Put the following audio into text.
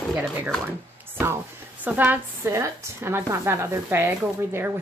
Get a bigger one. So that's it. And I've got that other bag over there with